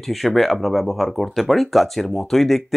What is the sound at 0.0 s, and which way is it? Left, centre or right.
Speech, centre.